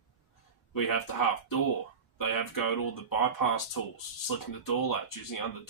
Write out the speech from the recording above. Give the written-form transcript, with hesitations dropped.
We have the half door. They have go at all the bypass tools, slipping the door latch, using under